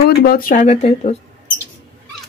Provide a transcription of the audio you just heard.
बहुत बहुत स्वागत है दोस्तों।